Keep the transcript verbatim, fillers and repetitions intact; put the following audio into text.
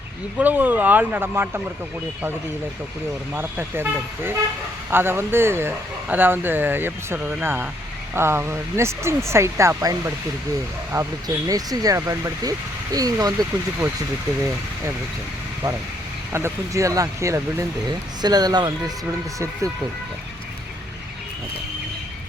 இவ்வளவு ஆள் நடமாட்டம் இருக்கக்கூடிய பகுதியில் இருக்கக்கூடிய ஒரு மரத்தை தேர்ந்தெடுத்து அதை வந்து அதை வந்து எப்படி சொல்கிறதுனா, நெஸ்டிங் சைட்டாக பயன்படுத்தியிருக்கு அப்படின்னு சொல்லி, நெஸ்டிங் சைட்டை பயன்படுத்தி இங்கே வந்து குஞ்சு பொரிச்சிட்டு இருக்குது அப்படின்னு சொல்லி பாருங்கள். அந்த குஞ்சுகள்லாம் கீழே விழுந்து சிலதெல்லாம் வந்து விழுந்து செத்து போயிருக்கு. ஓகே.